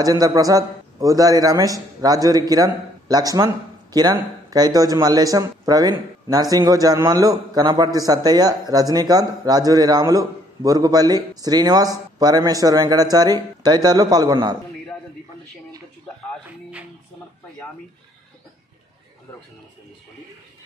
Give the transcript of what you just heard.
రాజేంద్ర ప్రసాద్, ఉదారి రమేష్, రాజూరి కిరణ్, లక్ష్మణ్, కిరణ్, కైతోజు మల్లేశం, ప్రవీణ్, నర్సింగో హనుమాన్లు, కనపర్తి సత్తయ్య, రజనీకాంత్, రాజూరి రాములు, బురుగుపల్లి శ్రీనివాస్, పరమేశ్వర్ వెంకటాచారి తదితరులు పాల్గొన్నారు. నీరాజం దీపం దృశ్యమేంత శుద్ధ ఆచమనీయం సమర్పయామి. అందరూ ఒకసారి నమస్కారం చేసుకోండి.